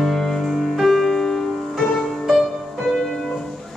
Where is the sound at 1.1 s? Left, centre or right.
Centre.